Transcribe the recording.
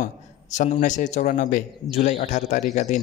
सन् 1994 जुलाई 18 तारिकका दिन।